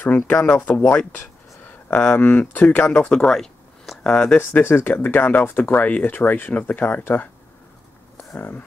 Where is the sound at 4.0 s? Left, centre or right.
Centre.